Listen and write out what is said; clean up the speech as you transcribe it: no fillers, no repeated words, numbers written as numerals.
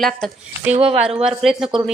लागतात तेव्हा वारंवार प्रयत्न करून.